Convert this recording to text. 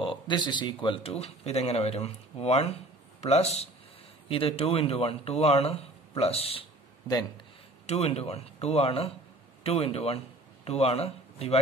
This is equal to, ഇതെങ്ങനെ വരും? One plus ഇത് 2 ഇൻറ്റു 1 2 ആണ്, plus then 2 into 1 2 ആണ്, 2 ഇൻറ്റു 1 2 ആണ്. ഡിവൈഡ്.